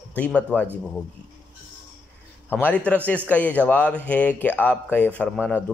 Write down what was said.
कीमत वाजिब होगी। हमारी तरफ से इसका ये जवाब है कि आपका ये फरमाना।